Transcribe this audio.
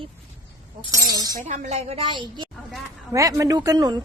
โอเค ไปทำอะไรก็ได้อีก เอาได้ แวะมาดูขนุน